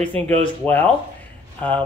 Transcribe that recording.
Everything goes well.